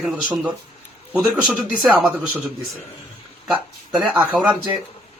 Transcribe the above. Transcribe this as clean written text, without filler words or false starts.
কত সুন্দর, ওদেরকে সুযোগ দিছে, আমাদেরকে সুযোগ দিছে। তাহলে আখাউড়ার যে